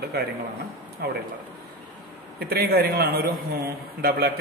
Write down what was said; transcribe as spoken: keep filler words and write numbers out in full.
കാര്യങ്ങളാണ് അവിടെയുള്ളത്. ഇത്രയും കാര്യങ്ങളാണ് ഒരു ഡബിൾ ആക്ടിങ്.